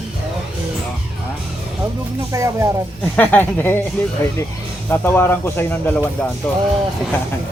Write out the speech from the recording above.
Okay. No, ha? Huwag nyo kaya bayaran. Hindi pwede. Tatawaran ko sa'yo ng 200 to. Oh, sige.